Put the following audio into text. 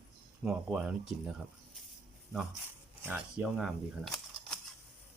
งัวกล้วยมันกินนะครับ เนาะหญ้าเขียวงามดีขนาด